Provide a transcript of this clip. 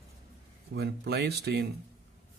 When placed in